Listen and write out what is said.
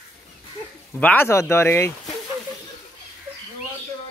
बास होत रे।